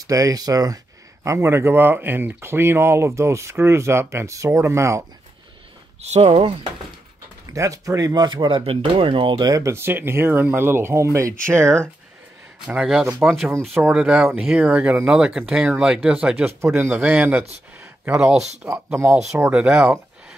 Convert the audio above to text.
Day, so I'm going to go out and clean all of those screws up and sort them out. So that's pretty much what I've been doing all day. I've been sitting here in my little homemade chair, and I got a bunch of them sorted out in here. I got another container like this I just put in the van that's got them all sorted out.